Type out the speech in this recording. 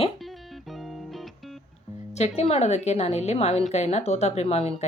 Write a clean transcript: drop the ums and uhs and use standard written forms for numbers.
ಚಟ್ನಿ ಮಾಡೋದಕ್ಕೆ ನಾನಿಲ್ಲಿ ಮಾವಿನಕಾಯಿನ, ತೋತಾಪುರಿ ಮಾವಿನಕಾಯಿ.